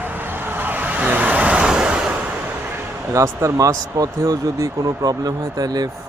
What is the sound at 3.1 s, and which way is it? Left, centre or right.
Speech, right.